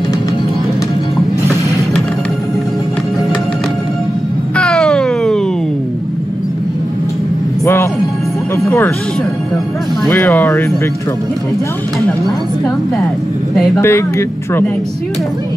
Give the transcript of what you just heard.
Oh! Well, of course, we are in big trouble, folks. And the last come bet. Big trouble. Next shooter.